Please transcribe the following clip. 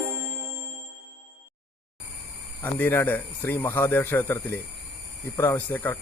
അന്തിനാട് ശ്രീ മഹാദേവ ക്ഷേത്രത്തിലെ ഇപ്രാവശ്യത്തെ.